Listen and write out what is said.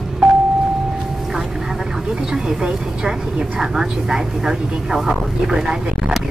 各位乘客，我哋航機即將起飛，請再一次檢查安全帶是否已經扣好，椅背拉直。